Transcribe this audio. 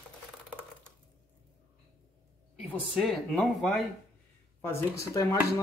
E você não vai fazer o que você está imaginando.